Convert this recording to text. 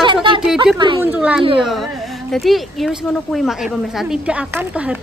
Langsung ide-ide bermunculan ya. Jadi ya wis ngono kuwi mak pemirsa, tidak akan kehabisan.